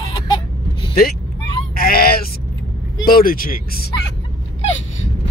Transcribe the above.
Thick ass booty cheeks.